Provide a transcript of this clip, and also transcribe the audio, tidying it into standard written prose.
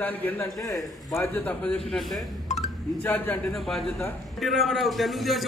దానికి ఏంటంటే బాధ్యత అప్పచెప్పినట్టే, ఇన్ఛార్జ్ అంటేనే బాధ్యత. ఎన్టీ రామారావు తెలుగుదేశం.